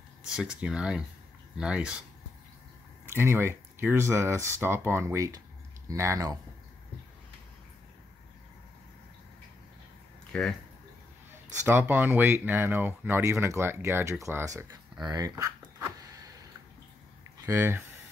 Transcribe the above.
69. Nice. Anyway, here's a stop on wait nano. Okay. Stop on wait nano, not even a Gadget Classic. All right. Okay.